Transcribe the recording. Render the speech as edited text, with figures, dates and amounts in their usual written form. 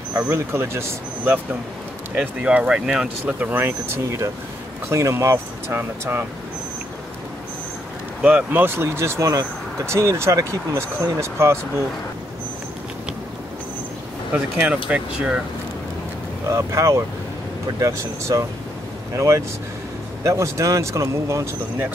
I really could have just left them as they are right now and just let the rain continue to clean them off from time to time. But mostly you just want to continue to try to keep them as clean as possible, because it can affect your power production. So anyway, that one's done. Just going to move on to the next.